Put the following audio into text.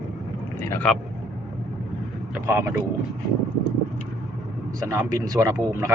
นี่นะครับ จะพามาดู สนามบินสุวรรณภูมินะครั